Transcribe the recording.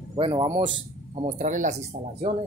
Bueno, vamos a mostrarles las instalaciones.